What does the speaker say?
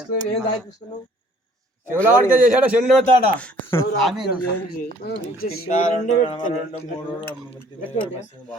ఏం తాగిపిస్తున్నావు? శివలవాడికే చేశాడా? శని పెడతాడా? కింద రెండు, రెండు, మూడు.